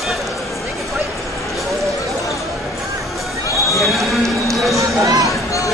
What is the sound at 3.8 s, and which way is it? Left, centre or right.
Basketball bounce, centre.